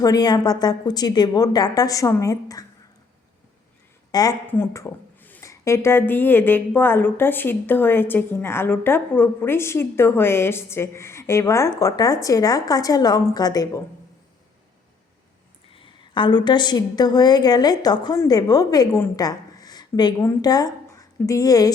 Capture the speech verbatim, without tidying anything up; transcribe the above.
ধনিয়া পাতা কুচি দেব ডাঁটা সমেত এক মুঠো। এটা দিয়ে দেখব আলুটা সিদ্ধ হয়েছে কিনা। আলুটা পুরোপুরি সিদ্ধ হয়ে এসছে। এবার কটা চেরা কাঁচা লঙ্কা দেব। আলুটা সিদ্ধ হয়ে গেলে তখন দেব বেগুনটা। বেগুনটা দিয়ে।